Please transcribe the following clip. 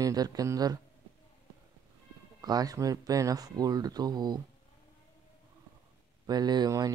इधर के अंदर काश्मीर पे इनफ गोल्ड तो हो। पहले।